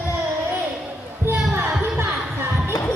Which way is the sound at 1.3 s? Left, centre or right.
Right.